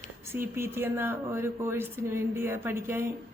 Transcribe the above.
CPT എന്ന ഒരു കോഴ്സിന് വേണ്ടി പഠിക്കാൻ.